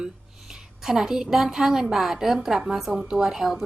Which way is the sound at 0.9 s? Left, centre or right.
Centre.